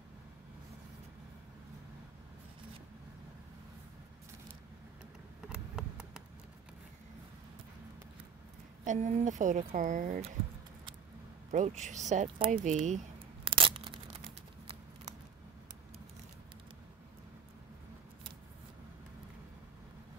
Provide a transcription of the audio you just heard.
And then the photo card. Brooch set by V.